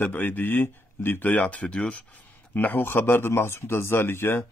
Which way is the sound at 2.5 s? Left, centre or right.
Left.